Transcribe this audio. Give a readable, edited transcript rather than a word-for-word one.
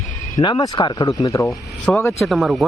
નમસ્કાર ખેડૂત મિત્રો, સ્વાગત છે તમારું.